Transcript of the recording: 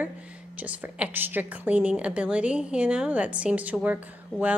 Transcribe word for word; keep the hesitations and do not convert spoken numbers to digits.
just for extra cleaning ability, you know, that seems to work well.